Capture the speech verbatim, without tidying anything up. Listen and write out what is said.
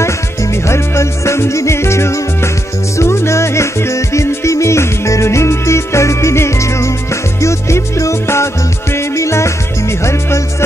तिमी हर पल सम्झिनेछौ। सुन एक दिन तिमी मेरो निम्ति तडपिनेछौ। यो तिम्रो पागल प्रेमीलाई तिमी हर पल।